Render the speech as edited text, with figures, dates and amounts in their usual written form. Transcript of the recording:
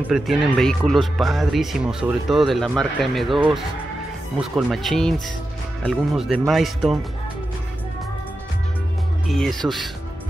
Siempre tienen vehículos padrísimos, sobre todo de la marca M2, Muscle Machines, algunos de Maisto y esos.